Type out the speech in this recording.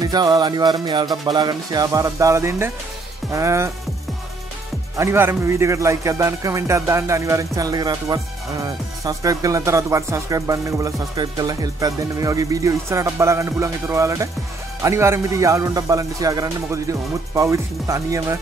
නිසා ඔයාලා අනිවාර්යයෙන්ම එයාලටත් බලා ගන්න ෂෙයා පාරක් දාලා දෙන්න. අනිවාර්යයෙන්ම වීඩියෝ එකට ලයික් එකක් දාන්න, කමෙන්ට් එකක් දාන්න, අනිවාර්යෙන් channel එක රතු පාට සබ්ස්ක්‍රයිබ් කරලා නැත්නම් රතු පාට සබ්ස්ක්‍රයිබ් බටන් එක ඔබලා සබ්ස්ක්‍රයිබ් කරලා හෙල්ප් එකක් දෙන්න. මේ වගේ වීඩියෝ ඉස්සරහටත් බලා ගන්න පුළුවන්. ඒතර ඔයාලට අනිවාර්යයෙන්ම ඉතින් යාළුවන්ටත් බලන්න ෂෙයා කරන්න. මොකද ඉතින් උමුත් පව් ඉතින් තනියම.